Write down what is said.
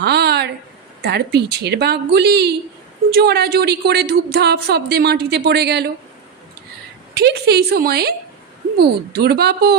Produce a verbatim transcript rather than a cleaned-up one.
আর তার পিঠের বাঘগুলি জড়াজড়ি করে ধূপধাপ শব্দে মাটিতে পড়ে গেল। ঠিক সেই সময়ে বুদ্ধুর বাপও।